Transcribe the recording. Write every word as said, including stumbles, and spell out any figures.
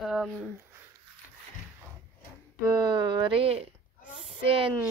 Um,